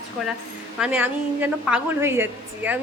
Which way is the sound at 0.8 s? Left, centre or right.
Centre.